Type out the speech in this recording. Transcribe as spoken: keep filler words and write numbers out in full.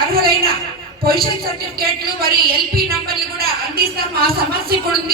అర్హులైన పొజిషన్ సర్టిఫికేట్లు మరియు ఎల్పి నంబర్లు కూడా అందిస్తాం. ఆ సమస్య కూడా ఉంది.